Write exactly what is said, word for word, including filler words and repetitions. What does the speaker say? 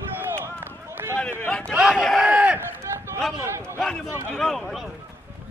Хайде, бе! Браво, бе! Браво! Хайде, малко, браво!